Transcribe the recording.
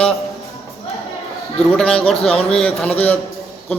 দুর্ঘটনা ঘটছে, আমার মেয়ে থানাতে।